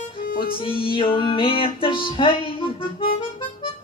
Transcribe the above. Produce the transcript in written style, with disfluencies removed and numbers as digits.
På 10 meters höjd.